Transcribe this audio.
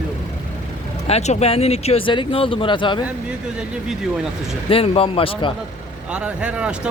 En çok beğendiğin iki özellik ne oldu Murat abi? En büyük özelliği video oynatıcı. Değil mi? Bambaşka. Normalde her araçta.